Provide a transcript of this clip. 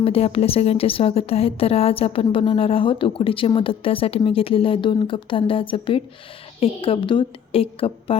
मध्ये आपल्या सगळ्यांचे स्वागत आहे. तर आज आपण बनवणार आहोत उकडीचे मोदक. त्यासाठी मी घेतलेलं आहे 2 कप तांदळाचं पीठ, 1 कप दूध, 1 कप पाणी.